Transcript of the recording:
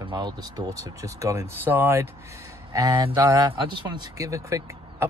And my oldest daughter have just gone inside, and I just wanted to give a quick